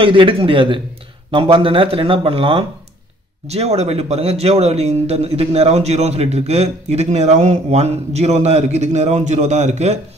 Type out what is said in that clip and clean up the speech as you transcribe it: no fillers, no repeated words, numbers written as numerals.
இது எடுக்க முடியாது. நம்ம அந்த நேரத்தில் என்ன பண்ணலாம், ஜேவோட வேல்யூ பாருங்கள். ஜேவோட வேல்யூ இந்த இதுக்கு நேராகவும் 0ன்னு சொல்லிட்டு இருக்கு, இதுக்கு நேராகவும் 1 0 தான் இருக்குது, இதுக்கு நேராகவும் 0 தான் இருக்குது.